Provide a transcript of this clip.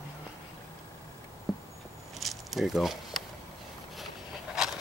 Here you go.